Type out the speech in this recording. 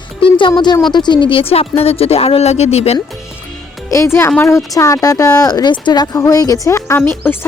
3 চামচের মতো চিনি দিয়েছি, আপনাদের যদি আরও লাগে দিবেন। এই যে আমার হচ্ছে আটাটা রেস্টে রাখা হয়ে গেছে। আমি ওই